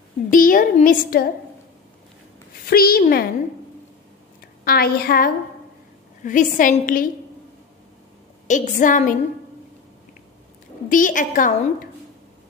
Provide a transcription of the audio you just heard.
Dear Mr. Freeman, I have recently examined the account.